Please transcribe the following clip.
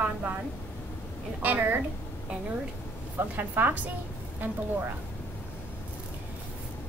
Bon Bon, and Ennard, Ennard, Funtime Foxy, and Ballora.